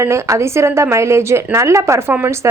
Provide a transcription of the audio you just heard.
அதிசிறந்த mileage, நல்ல performance.